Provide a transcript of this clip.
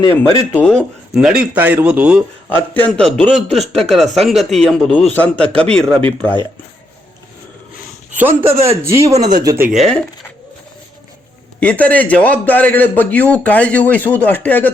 ಮರೆತು ನಡೆಯುತ್ತಾ ಇರುವುದು ಅತ್ಯಂತ ದುರದೃಷ್ಟಕರ ಸಂಗತಿ ಎಂಬುದು ಸಂತ ಕಬೀರ್ರ ಅಭಿಪ್ರಾಯ. ಸ್ವಂತದ ಜೀವನದ ಜೊತೆಗೆ ಇತರೆ ಜವಾಬ್ದಾರಿಗಳ ಬಗ್ಗೆಯೂ ಕಾಳಜಿ ವಹಿಸುವುದು ಅಷ್ಟೇ ಅಗತ್ಯ.